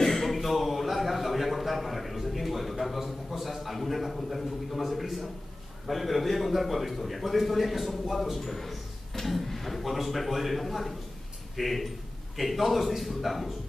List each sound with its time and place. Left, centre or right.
0.0 s a man's voice: centre